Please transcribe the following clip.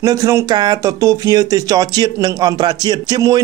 នៅក្នុងការទទួលភ្ញៀវទេសចរជាតិនិងអន្តរជាតិជាមួយ។